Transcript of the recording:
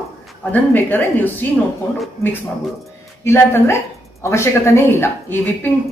ಅದನ್ನು ಬೇಕಾದ್ರೆ ನೀವು ಸಿಹಿ ನೋಡಿಕೊಂಡು ಮಿಕ್ಸ್ ಮಾಡ್ಬೋದು. ಇಲ್ಲ ಅಂತಂದ್ರೆ ಅವಶ್ಯಕತೆನೇ ಇಲ್ಲ. ಈ ವಿಪ್ಪಿಂಗ್.